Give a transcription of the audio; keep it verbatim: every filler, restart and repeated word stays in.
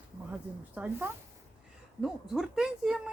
Магазин «Усадьба». Ну, з гортензіями.